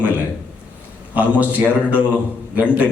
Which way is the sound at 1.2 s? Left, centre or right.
Centre.